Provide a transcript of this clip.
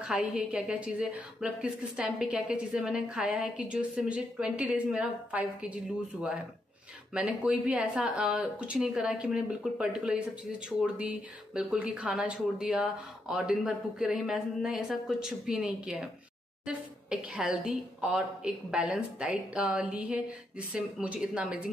खाई है, क्या क्या चीज़ें, मतलब किस किस टाइम पे क्या क्या चीज़ें मैंने खाया है कि जो उससे मुझे 20 डेज़ मेरा 5 kg loose हुआ है। मैंने कोई भी ऐसा कुछ नहीं करा कि मैंने बिल्कुल पर्टिकुलर ये सब चीज़ें छोड़ दी, बिल्कुल कि खाना छोड़ दिया और दिन भर भूखे रही, मैंने ऐसा कुछ भी नहीं किया है। सिर्फ एक हेल्दी और एक बैलेंस डाइट ली है जिससे मुझे इतना अमेजिंग।